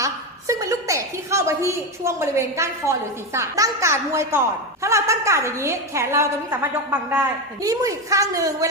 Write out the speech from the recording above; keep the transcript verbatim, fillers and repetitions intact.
ซึ่งเป็นลูกเตะที่เข้าไปที่ช่วงบริเวณก้านคอหรือศีรษะ ตั้งการ์ดมวยก่อน ถ้าเราตั้งการ์ดอย่างนี้ แขนเราตรงนี้สามารถยกบังได้ นี่มืออีกข้างหนึ่งเวลา